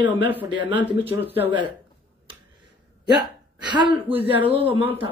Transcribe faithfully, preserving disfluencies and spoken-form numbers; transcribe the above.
Oo meel fadhiya maanta ma jiro, sidaa ogaada. Ya hal wasaaradoodoo maanta.